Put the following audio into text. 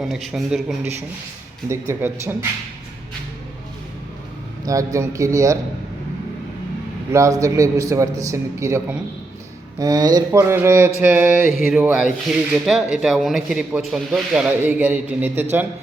অনেক সুন্দর কন্ডিশন দেখতে পাচ্ছেন, একদম ক্লিয়ার। গ্লাস দেখলেই বুঝতে পারতেছেন কীরকম। এরপরে রয়েছে হিরো i3, যেটা এটা অনেকেরই পছন্দ, যারা এই গাড়িটি নিতে চান।